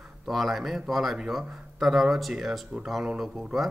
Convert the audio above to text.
သွားလိုက်မယ်။သွားလိုက်ပြီးတော့ turtle.js ကို download လုပ်ဖို့အတွက်။